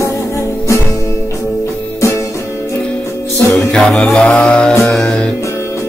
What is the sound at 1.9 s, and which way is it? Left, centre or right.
Music, left.